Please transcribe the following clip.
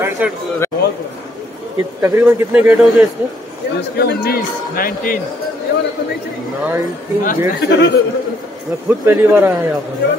तकरीबन कितने गेट हो गए इसके? इसके 19, 19 गेट से। मैं खुद पहली बार आया यहाँ पर।